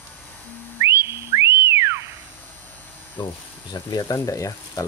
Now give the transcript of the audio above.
Tuh, bisa kelihatan enggak ya?